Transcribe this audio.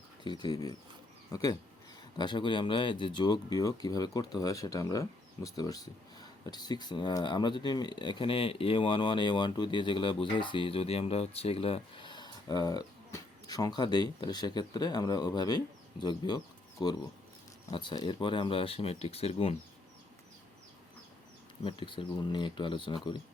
Three three বিয়োগ। ওকে, তো আশা করি আমরা এই যে যোগ বিয়োগ কীভাবে করতে হয় সেটা আমরা বুঝতে পারছি। সিক্স আমরা যদি এখানে a11 a12 দিয়ে যেগুলো বুঝাইছি, যদি আমরা হচ্ছে এগুলা সংখ্যা দেই, তাহলে সেক্ষেত্রে আমরা ওভাবেই যোগ বিয়োগ করব। আচ্ছা, এরপরে আমরা আসি ম্যাট্রিক্সের গুণ। ম্যাট্রিক্সের গুণ নিয়ে একটু আলোচনা করি।